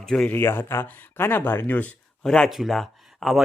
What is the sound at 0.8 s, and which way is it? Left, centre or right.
Speech, left.